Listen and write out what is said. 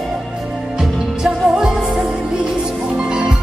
Ya no es el mismo.